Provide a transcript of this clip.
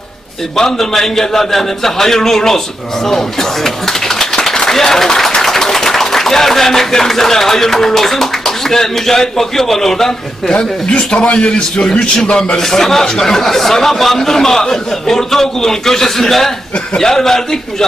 Bandırma Engelliler Derneğimize hayırlı uğurlu olsun. Sağ olun. Diğer derneklerimize de hayırlı uğurlu olsun. İşte Mücahit bakıyor bana oradan. Ben düz taban yeri istiyorum 3 yıldan beri Sayın Başkanım. Sana Bandırma Ortaokulu'nun köşesinde yer verdik Mücahit.